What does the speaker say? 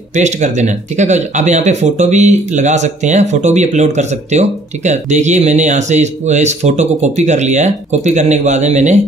Paste कर देना है। ठीक है, आप यहाँ पे फोटो भी लगा सकते हैं, फोटो भी अपलोड कर सकते हो। ठीक है, देखिए मैंने यहाँ से इस फोटो को कॉपी कर लिया है। कॉपी करने के बाद में मैंने